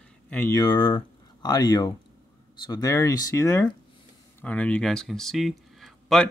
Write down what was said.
and your audio. So there you see there, I don't know if you guys can see, but